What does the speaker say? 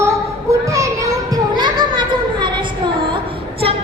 कुठे नेऊन ठेवला ग माझा महाराष्ट्र?